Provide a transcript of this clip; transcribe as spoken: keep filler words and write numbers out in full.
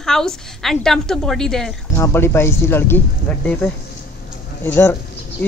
House and dumped the body there. यहाँ बड़ी पाई थी लड़की गड्ढे पे इधर।